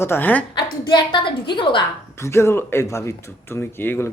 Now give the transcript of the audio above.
কথা, হ্যাঁ। আর তুই দেখ, তাতে ঢুকে গেল গা। ঢুকে গেল। এই ভাবি, তুমি কি এগুলো?